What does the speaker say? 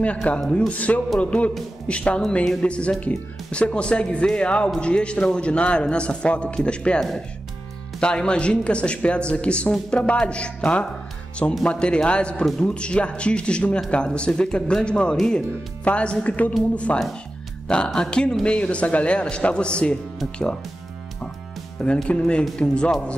Mercado e o seu produto está no meio desses aqui. Você consegue ver algo de extraordinário nessa foto aqui das pedras? Tá? Imagine que essas pedras aqui são trabalhos, tá? São materiais e produtos de artistas do mercado. Você vê que a grande maioria fazem o que todo mundo faz. Tá? Aqui no meio dessa galera está você. Aqui, ó. Tá vendo aqui no meio tem uns ovos?